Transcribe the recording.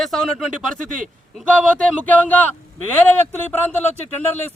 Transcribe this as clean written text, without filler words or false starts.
చేస్తా ఉన్నటువంటి పరిస్థితి. ఇంకా పోతే ముఖ్యంగా వేరే వ్యక్తులు ఈ ప్రాంతంలో వచ్చి టెండర్లు.